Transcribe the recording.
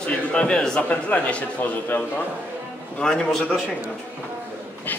Czyli tutaj wiesz, zapętlenie się tworzy, prawda? No a nie może dosięgnąć.